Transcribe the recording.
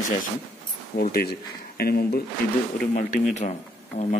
ശേഷം വോൾട്ടേജ്. അതിന് മുമ്പ് ഇത് ഒരു മൾട്ടിമീറ്ററാണ്.